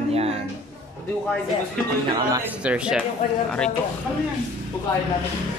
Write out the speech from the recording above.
Yan. Pinaka master chef. Aray ko.